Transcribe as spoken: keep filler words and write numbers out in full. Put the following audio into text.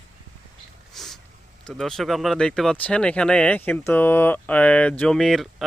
তো দর্শক, আপনারা দেখতে পাচ্ছেন এখানে কিন্তু জমির।